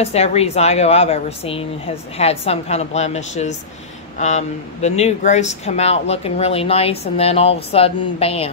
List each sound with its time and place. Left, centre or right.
0.0 s speech: left